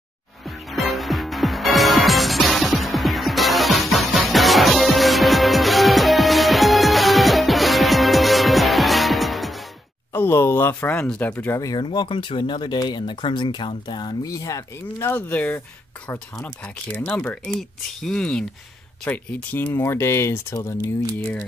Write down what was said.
Alola friends, Dapper Drabbit here, and welcome to another day in the Crimson Countdown. We have another Kartana pack here, number 18. That's right, 18 more days till the new year.